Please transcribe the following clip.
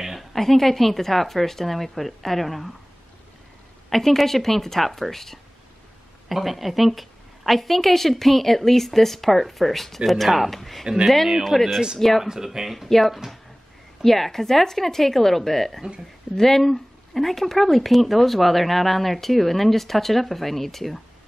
I think I paint the top first and then we put it, I don't know. I think I should paint the top first. I think I should paint at least this part first, the top. And then put it to, yep. Onto the paint. Yep. Yeah, because that's going to take a little bit. Okay. Then, and I can probably paint those while they're not on there too, and then just touch it up if I need to.